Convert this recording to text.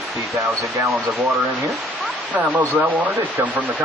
50,000 gallons of water in here. Now, most of that water did come from the